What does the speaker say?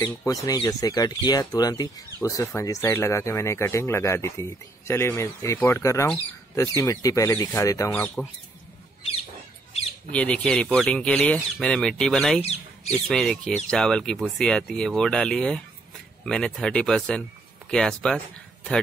कुछ नहीं, जैसे कट किया तुरंत ही उसमें फंजीसाइड लगा के मैंने कटिंग लगा दी थी। चलिए मैं रिपोर्ट कर रहा हूँ, तो इसकी मिट्टी पहले दिखा देता हूँ आपको। ये देखिए रिपोर्टिंग के लिए मैंने मिट्टी बनाई, इसमें देखिए चावल की भूसी आती है वो डाली है मैंने 30% के आसपास।